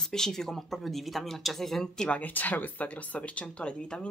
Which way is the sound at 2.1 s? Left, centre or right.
Left.